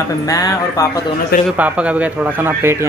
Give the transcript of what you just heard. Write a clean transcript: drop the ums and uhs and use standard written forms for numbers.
यहाँ पे मैं और पापा दोनों, फिर पापा का भी थोड़ा सा ना पेट।